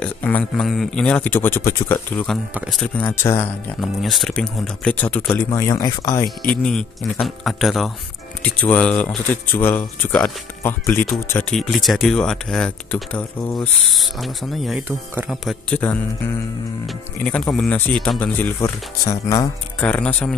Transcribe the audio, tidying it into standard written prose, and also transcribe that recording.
Emang ini lagi coba-coba juga dulu kan pakai stripping aja ya, nemunya stripping Honda Blade 125 yang FI ini kan ada toh dijual, maksudnya dijual juga apa, beli tuh jadi, beli jadi tuh ada gitu. Terus alasannya ya itu karena budget dan ini kan kombinasi hitam dan silver, karena saya.